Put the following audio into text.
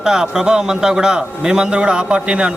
ప్రభావం అంతా కూడా మేమందరూ కూడా ఆ పార్టీని.